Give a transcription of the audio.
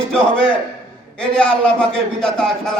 হবে, এটা আল্লাহ পাকের বিধাতা খেলা।